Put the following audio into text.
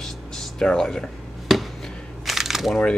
sterilizer. One way or the